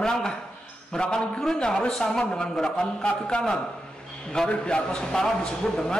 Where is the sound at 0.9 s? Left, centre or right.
Centre.